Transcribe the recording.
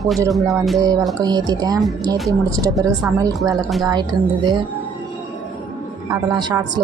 பூஜை ரூமில் வந்து விளக்கம் ஏற்றிட்டேன். ஏற்றி முடிச்சிட்ட பிறகு சமையலுக்கு வேலை கொஞ்சம் ஆகிட்டு இருந்தது. அதெல்லாம் ஷார்ட்ஸில்.